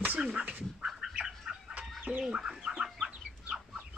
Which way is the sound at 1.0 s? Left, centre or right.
Right.